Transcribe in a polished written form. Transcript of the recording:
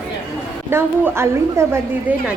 ನಾವು ಅಲ್ಲಿಂದ ಬಂದಿದ್ದೆ.